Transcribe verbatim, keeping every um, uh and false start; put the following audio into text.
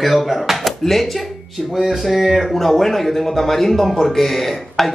Quedó claro. Leche, si puede ser una buena, yo tengo Tamarindon porque hay